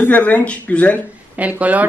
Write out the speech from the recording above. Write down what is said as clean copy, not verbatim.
Renk güzel. El color.